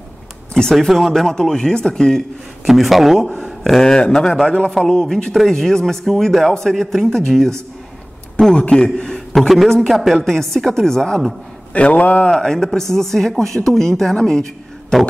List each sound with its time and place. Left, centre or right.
0.7 s a woman's voice: centre
2.6 s a man's voice: centre
3.8 s a woman's voice: centre
9.7 s a woman's voice: centre
11.7 s speech: left
12.3 s a woman's voice: centre